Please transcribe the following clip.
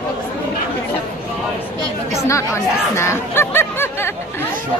It's not on just now.